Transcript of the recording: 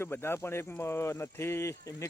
બધા પણ એક નથી એમની.